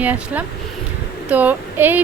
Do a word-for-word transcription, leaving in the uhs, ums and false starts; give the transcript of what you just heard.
আসলাম। তো এই।